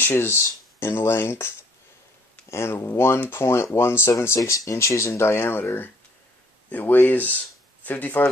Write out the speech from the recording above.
Inches in length and 1.176 inches in diameter. It weighs 55.